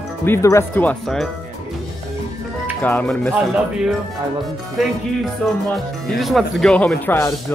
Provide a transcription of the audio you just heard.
Leave the rest to us, all right? God, I'm going to miss him. I love you. I love you too. Thank you so much. He just wants to go home and try out his